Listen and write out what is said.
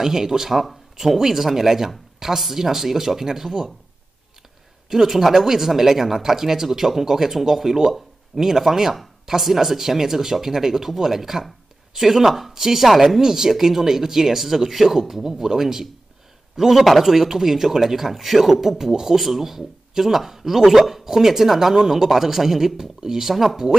影线有多长，从位置上面来讲，它实际上是一个小平台的突破。就是从它的位置上面来讲呢，它今天这个跳空高开冲高回落，明显的放量，它实际上是前面这个小平台的一个突破来去看。所以说呢，接下来密切跟踪的一个节点是这个缺口补不补的问题。如果说把它作为一个突破性缺口来去看，缺口不补，后市如虎。就是呢，如果说后面震荡当中能够把这个上影线给补，以向上补位。